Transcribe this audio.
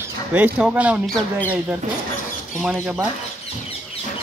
Waste होगा ना वो निकल जाएगा इधर से घुमाने के बाद।